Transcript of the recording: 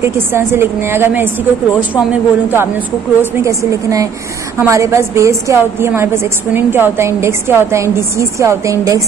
किस तरह से लिखना है। अगर मैं इसी को क्लोज फॉर्म में बोलूँ तो आपने उसको क्लोज में कैसे लिखना है। हमारे पास बेस क्या होती है, हमारे पास एक्सपोनेंट क्या होता है, इंडेक्स क्या होता है, इंडिसीज क्या होते हैं, इंडेक्स।